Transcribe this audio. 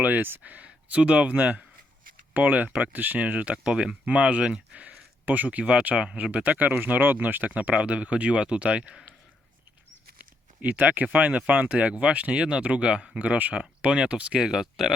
Jest cudowne pole, praktycznie, że tak powiem, marzeń poszukiwacza, żeby taka różnorodność tak naprawdę wychodziła tutaj. I takie fajne fanty jak właśnie 1/2 grosza Poniatowskiego. Teraz